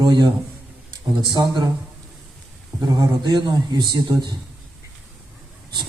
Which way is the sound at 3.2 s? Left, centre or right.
Right.